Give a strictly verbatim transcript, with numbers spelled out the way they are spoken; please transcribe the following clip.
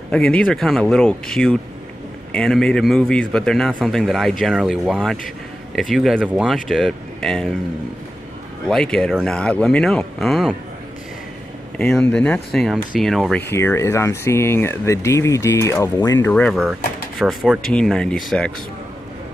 Again, these are kinda little cute animated movies, but they're not something that I generally watch. If you guys have watched it and like it or not, let me know. I don't know. And the next thing I'm seeing over here is I'm seeing the D V D of Wind River for fourteen ninety-six.